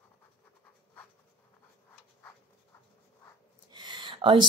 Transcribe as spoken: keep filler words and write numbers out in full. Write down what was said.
I.